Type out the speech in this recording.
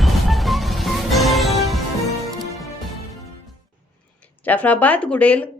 Jafrabad Gudel.